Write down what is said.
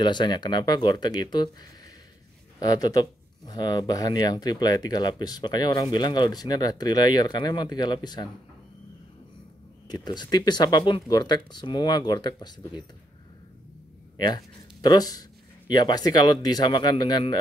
Penjelasannya kenapa Gore-Tex itu tetap bahan yang triplay, 3 lapis. Makanya orang bilang kalau di sini adalah three layer karena memang 3 lapisan. Gitu. Setipis apapun Gore-Tex, semua Gore-Tex pasti begitu. Ya. Terus ya pasti kalau disamakan dengan